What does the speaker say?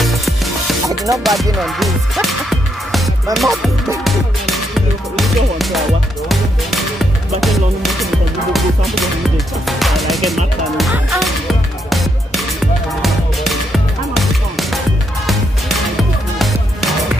I did not bargain on this. My mouth is